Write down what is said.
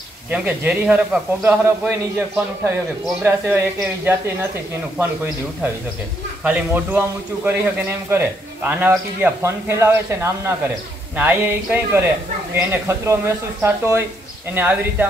કેમ કે ઝેરી હરપ, કોબરા હરપ હોય ને એ જે ફન ઉઠાવી શકે. કોબરા સિવાય એક એવી જાતિ નથી કે એનું ફન કોઈ દી ઉઠાવી શકે. ખાલી મોઢું આમ ઊંચું કરી શકે ને એમ કરે. આના બાકી જે આ ફન ફેલાવે છે ને આમ ના કરે. ને આ એ કંઈ કરે કે એને ખતરો મહેસૂસ થતો હોય એને આવી રીતે.